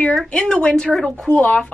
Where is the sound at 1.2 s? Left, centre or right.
Left.